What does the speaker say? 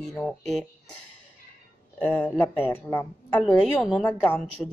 e la perla. Allora, io non aggancio.